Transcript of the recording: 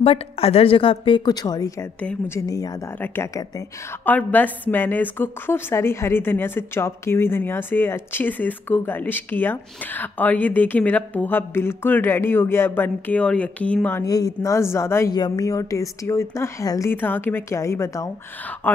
But other जगह पे कुछ और ही कहते हैं, मुझे नहीं याद आ रहा क्या कहते हैं। और बस मैंने इसको खूब सारी हरी धनिया से चॉप की हुई धनिया से अच्छे से इसको गार्निश किया। और ये देखिए मेरा पोहा बिल्कुल रेडी हो गया है बन के। और यकीन मानिए इतना ज़्यादा यम्मी और टेस्टी और इतना हेल्दी था कि मैं क्या ही बताऊँ। और